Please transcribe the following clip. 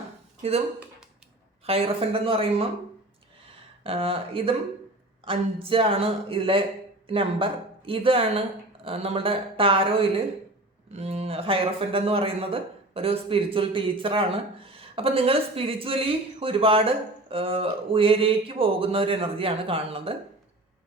ഇതും ഹൈറഫന്റ് എന്ന് പറയുമ്പം ഇതും 5 ആണ് ഇതിലെ നമ്പർ. ഇതാണ് നമ്മുടെ ടാരോയിൽ ഹൈറഫന്റ് എന്ന് പറയുന്നത് ഒരു സ്പിരിച്വൽ ടീച്ചറാണ്. അപ്പം നിങ്ങൾ സ്പിരിച്വലി ഒരുപാട് ഉയരേക്ക് പോകുന്ന ഒരു എനർജിയാണ് കാണുന്നത്.